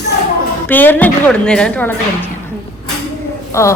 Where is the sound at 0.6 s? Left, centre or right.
Centre.